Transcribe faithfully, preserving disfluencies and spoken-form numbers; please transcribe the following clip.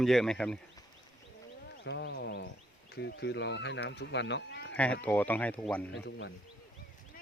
เยอะไหมครับเนี่ย ก็คือคือเราให้น้ำทุกวันเนาะ ให้โตต้องให้ทุกวัน ให้ทุกวัน